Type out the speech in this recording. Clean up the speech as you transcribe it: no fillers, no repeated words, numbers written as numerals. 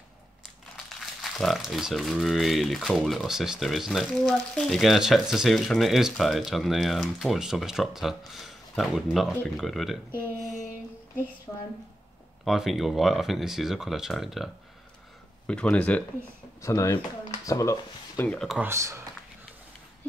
That is a really cool little sister, isn't it? Ooh, I think You're going to check to see which one it is, Paige, on the... oh, I just almost dropped her. That would not have been good, would it? Is this one. I think you're right. I think this is a colour changer. Which one is it? What's her name? Let's have a look. Bring it across.